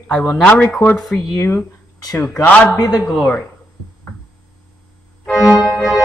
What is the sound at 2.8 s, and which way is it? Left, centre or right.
Speech, left.